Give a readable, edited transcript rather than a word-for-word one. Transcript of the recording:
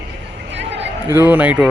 ಇದು ನೈಟ್.